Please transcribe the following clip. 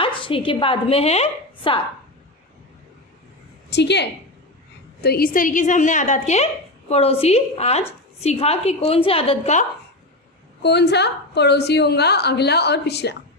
6 के बाद में है 7। ठीक है, तो इस तरीके से हमने अदाद के पड़ोसी आज सीखा कि कौन से अदद का कौन सा पड़ोसी होगा अगला और पिछला।